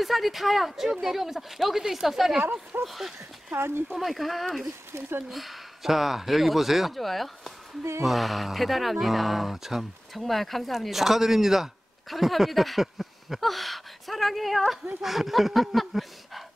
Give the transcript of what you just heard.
쌀이 다야. 쭉 내려오면서 여기도 있어 쌀이. 알았어. 아니. Oh my God. 괜찮니? 자, 여기 보세요. 좋아요. 네. 와, 대단합니다. 아, 참 정말 감사합니다. 축하드립니다. 감사합니다. 아, 사랑해요.